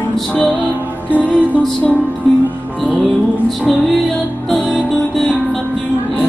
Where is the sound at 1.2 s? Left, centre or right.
Centre.